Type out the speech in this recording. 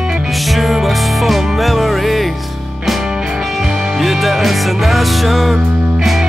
Your shoebox full of memories. You dance in that shirt.